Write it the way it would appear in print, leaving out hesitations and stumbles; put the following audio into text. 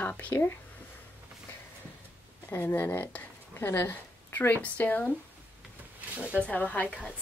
Top here, and then it kind of drapes down. So it does have a high cut.